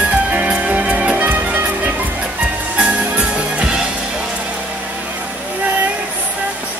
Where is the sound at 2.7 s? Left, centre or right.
Centre.